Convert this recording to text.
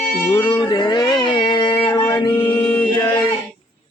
ગુરુદેવની જય.